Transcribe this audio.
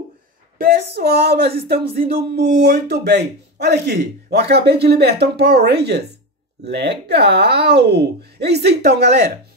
Pessoal, nós estamos indo muito bem. Olha aqui, eu acabei de libertar um Power Rangers. Legal! É isso então, galera.